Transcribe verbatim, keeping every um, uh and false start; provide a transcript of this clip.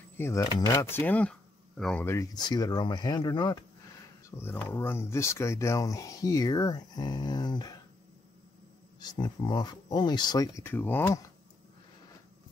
Okay, that and that's in. I don't know whether you can see that around my hand or not. So then I'll run this guy down here and snip him off only slightly too long.